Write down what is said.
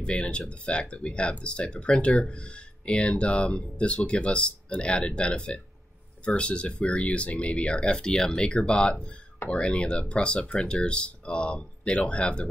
Advantage of the fact that we have this type of printer, and this will give us an added benefit versus if we were using maybe our FDM MakerBot or any of the Prusa printers. They don't have the